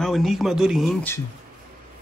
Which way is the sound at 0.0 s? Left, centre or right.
Centre.